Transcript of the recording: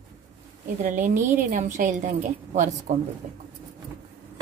ಇದರಲ್ಲಿ ನೀರಿನ ಅಂಶ ಇಲ್ದಂಗೆ ಒರೆಸ್ಕೊಂಡ್ಬಿಡ್ಬೇಕು.